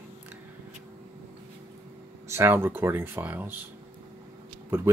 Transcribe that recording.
Sound recording files would